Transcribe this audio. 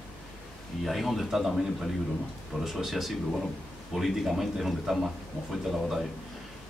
Y ahí es donde está también el peligro, ¿no? Por eso decía así, pero bueno, políticamente es donde está más fuerte la batalla.